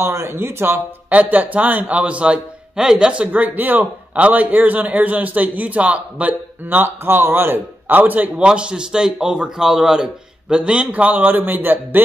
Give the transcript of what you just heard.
And Utah. At that time, I was like, hey, that's a great deal. I like Arizona, Arizona State, Utah, but not Colorado. I would take Washington State over Colorado. But then Colorado made that big